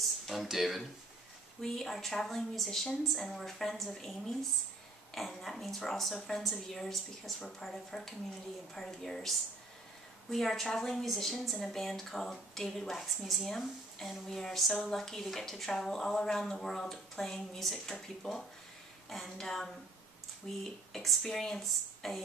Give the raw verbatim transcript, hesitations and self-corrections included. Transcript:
I'm David. We are traveling musicians and we're friends of Amy's, and that means we're also friends of yours because we're part of her community and part of yours. We are traveling musicians in a band called David Wax Museum, and we are so lucky to get to travel all around the world playing music for people. And um, we experience a